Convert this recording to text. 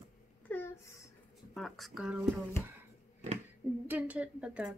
This box got a little dented, but that's